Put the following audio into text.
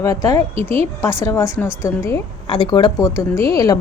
తర్వాత ఇది పసర వాసన వస్తుంది, అది కూడా పోతుంది. ఇలా.